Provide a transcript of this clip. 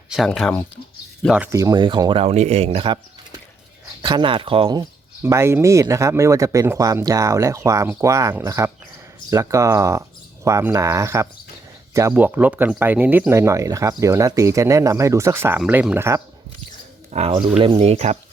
ช่างทำ ยอดฝีมือของเรานี่เองนะครับ ขนาดของใบมีดนะครับ ไม่ว่าจะเป็นความยาวและความกว้างนะครับ แล้วก็ความหนาครับ จะบวกลบกันไปนิดๆหน่อยๆนะครับ เดี๋ยวนาตีจะแนะนำให้ดูสัก 3 เล่มนะครับ เอาดูเล่มนี้ครับ